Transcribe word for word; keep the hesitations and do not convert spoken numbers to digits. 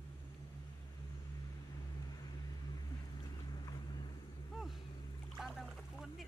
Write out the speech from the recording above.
បានតែពួនទៀត។